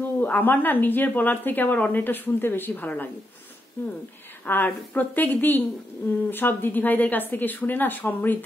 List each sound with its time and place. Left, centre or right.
0.0 s speech: left
4.5 s speech: left